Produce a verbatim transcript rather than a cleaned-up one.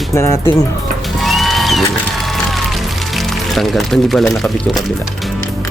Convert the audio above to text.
Na natin. Tanggal. Hindi pala nakabit yung kabila.